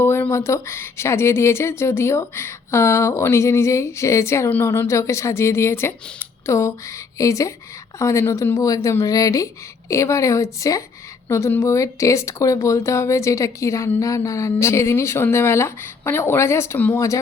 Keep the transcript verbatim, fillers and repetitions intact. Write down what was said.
বউয়ের মতো সাজিয়ে দিয়েছে, যদিও ও নিজে নিজেই সেজেছে আর ওর ননদরা ওকে সাজিয়ে দিয়েছে। তো এই যে আমাদের নতুন বউ একদম রেডি। এবারে হচ্ছে নতুন বউয়ের টেস্ট করে বলতে হবে যে এটা কী রান্না না রান্না। সেদিনই সন্ধ্যাবেলা মানে ওরা জাস্ট মজা।